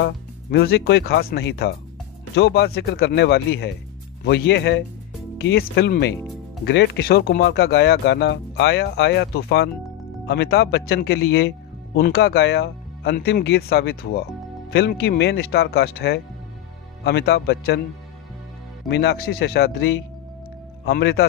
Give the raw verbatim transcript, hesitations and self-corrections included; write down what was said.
Music कोई खास नहीं था। जो बात जिक्र करने वाली है वो ये है कि इस फिल्म में ग्रेट किशोर कुमार का गाया गाना आया आया तूफान अमिताभ बच्चन के लिए उनका गाया अंतिम गीत साबित हुआ। फिल्म की main star cast है अमिताभ बच्चन, मीनाक्षी शेषाद्री, अमृता।